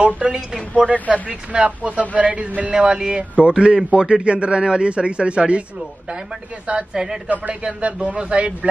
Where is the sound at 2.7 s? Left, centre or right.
Centre.